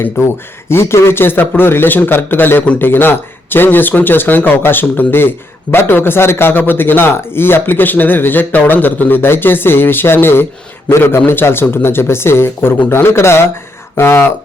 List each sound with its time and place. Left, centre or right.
0.2 s a man's voice: left